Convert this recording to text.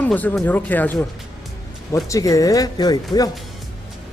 모습은 이렇게 아주 멋지게 되어 있고요.